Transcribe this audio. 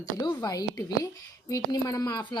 వైట్వి. వీటిని మనం ఆ